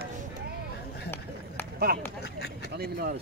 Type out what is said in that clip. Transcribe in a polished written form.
I don't even know how to.